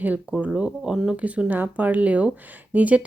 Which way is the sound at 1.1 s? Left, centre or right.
Right.